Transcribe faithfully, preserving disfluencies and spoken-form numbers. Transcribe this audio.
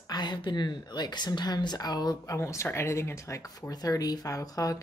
I have been like, sometimes I'll, I won't start editing until like four thirty, five o'clock.